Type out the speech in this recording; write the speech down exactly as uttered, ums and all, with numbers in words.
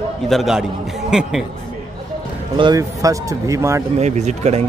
इधर गाड़ी। हम लोग अभी first we mart में विजिट करेंगे।